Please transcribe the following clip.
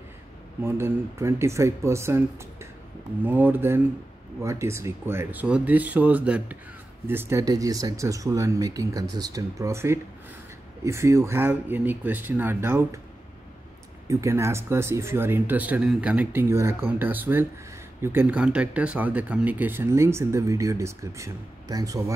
More than 25% more than what is required. So this shows that this strategy is successful and making consistent profit. If you have any question or doubt, you can ask us. If you are interested in connecting your account as well, you can contact us. All the communication links in the video description. Thanks for watching.